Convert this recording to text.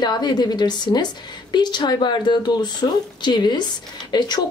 İlave edebilirsiniz. Bir çay bardağı dolusu ceviz. Çok